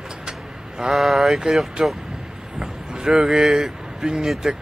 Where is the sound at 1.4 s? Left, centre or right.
Centre.